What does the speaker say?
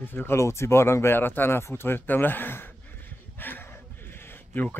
Itt vagyok a Lóci barlang bejáratánál, futva jöttem le. Jók.